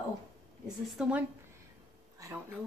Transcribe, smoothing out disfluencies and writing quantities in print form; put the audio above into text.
Oh, is this the one? I don't know.